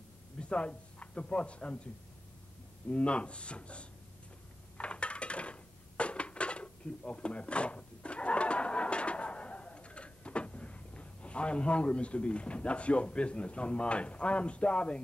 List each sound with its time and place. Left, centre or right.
0.4 s speech: left
2.9 s speech: left
4.7 s dishes: left